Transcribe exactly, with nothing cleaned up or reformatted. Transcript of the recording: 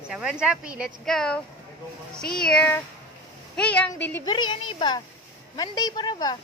Someone's happy. Let's go. See you. Hey, ang delivery ano ba? Monday para ba?